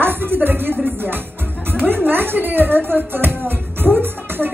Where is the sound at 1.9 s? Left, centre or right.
Right.